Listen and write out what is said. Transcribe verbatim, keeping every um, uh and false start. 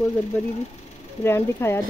ज़रबरी brand दिखाया।